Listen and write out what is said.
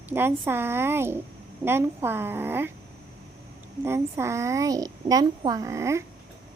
ด้านซ้าย ด้านขวา ด้านซ้าย ด้านขวา